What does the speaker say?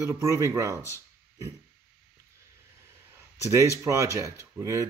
To the Proving Grounds. Today's project, we're going to